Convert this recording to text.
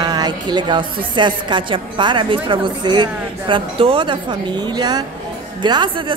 Ai, que legal. Sucesso, Kátia. Parabéns para você, para toda a família. Graças a Deus.